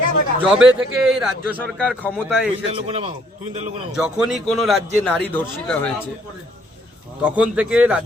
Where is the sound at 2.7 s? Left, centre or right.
Right.